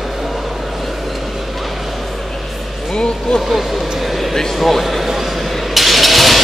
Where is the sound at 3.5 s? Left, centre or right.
Centre.